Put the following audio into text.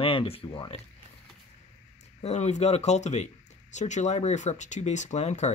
Land if you wanted. And then we've got a Cultivate. Search your library for up to 2 basic land cards.